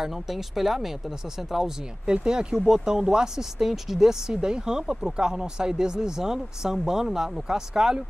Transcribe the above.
Não tem espelhamento nessa centralzinha. Ele tem aqui o botão do assistente de descida em rampa, para o carro não sair deslizando, sambando no cascalho.